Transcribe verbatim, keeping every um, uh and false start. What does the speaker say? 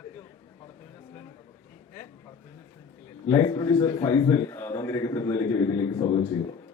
Line producer Faisal ആ, നന്ദി രേഖപ്പെടുത്തുന്നതിലേക്ക് വേദിയിലേക്ക് സ്വാഗതം ചെയ്യുന്നു.